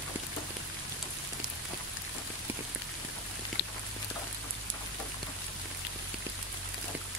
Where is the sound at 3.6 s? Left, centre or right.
Left.